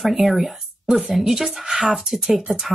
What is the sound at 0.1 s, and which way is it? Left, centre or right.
Speech, centre.